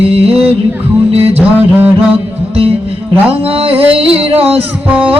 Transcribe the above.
এর খুনে ঝরা রক্তে রাঙা এই রাজপথ।